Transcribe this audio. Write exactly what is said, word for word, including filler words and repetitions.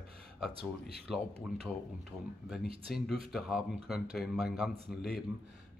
Also ich glaube, unter, unter, wenn ich zehn Düfte haben könnte in meinem ganzen Leben,